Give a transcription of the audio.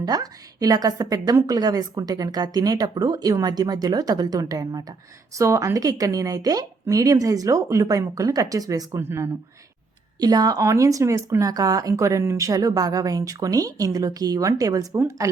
ఇలా కాస్త పెద్ద ముక్కలుగా వేసుకుంటే కనుక తినేటప్పుడు ఇవి మధ్య మధ్యలో తగులుతూ ఉంటాయి అన్నమాట. సో అందుకే ఇక్కడ నేనైతే మీడియం సైజులో ఉల్లిపాయ ముక్కల్ని కట్ చేసి వేసుకుంటున్నాను. ఇలా ఆనియన్స్ని వేసుకున్నాక ఇంకో 2 నిమిషాలు బాగా వేయించుకొని ఇందులోకి 1 టేబుల్ స్పూన్.